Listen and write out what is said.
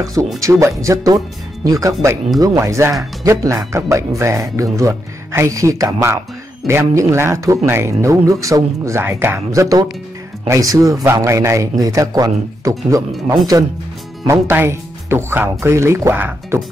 Tác dụng chữa bệnh rất tốt như các bệnh ngứa ngoài da, nhất là các bệnh về đường ruột hay khi cảm mạo, đem những lá thuốc này nấu nước sông giải cảm rất tốt. Ngày xưa vào ngày này người ta còn tục nhuộm móng chân, móng tay, tục khảo cây lấy quả, tục.